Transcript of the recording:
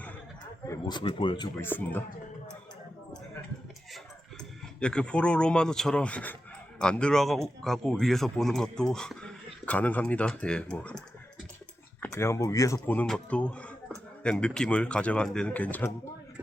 예, 모습을 보여주고 있습니다. 예, 그 포로 로마노처럼 안 들어가고 위에서 보는 것도 가능합니다. 예, 뭐 그냥 한번 위에서 보는 것도 그냥 느낌을 가져가는 데는 괜찮.